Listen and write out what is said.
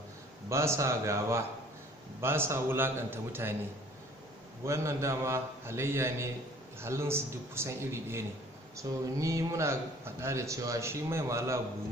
Ba sa gaba, ba sa wulaƙanta mutane. Wannan dama halayya ne, halinsu duk kusan iri ɗaya ne. So ni muna faɗa da cewa shi Mai Mala Buni.